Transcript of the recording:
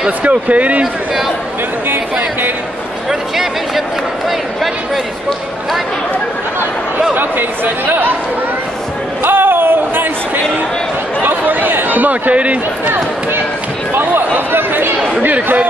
Let's go, Katie. Give the game plan, Katie. You're the championship. Keep it clean. Judges ready. Score timekeeper. Let's go, Katie. Set it up. Oh, nice, Katie. Go for it again. Come on, Katie. Follow up. Let's go, Katie. Go get it, Katie.